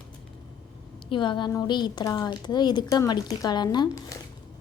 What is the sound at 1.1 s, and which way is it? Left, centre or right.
A woman's voice, centre.